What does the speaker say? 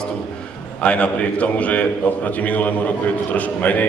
Aj napriek tomu, že oproti minulému roku je tu trošku menej.